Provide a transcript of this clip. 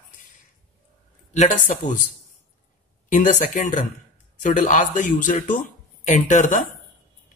Let us suppose in the second run, so it will ask the user to enter the